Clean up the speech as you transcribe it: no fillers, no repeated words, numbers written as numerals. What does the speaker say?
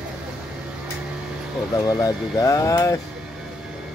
Oh, tambah laju guys.